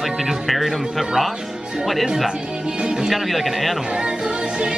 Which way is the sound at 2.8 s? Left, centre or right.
Right.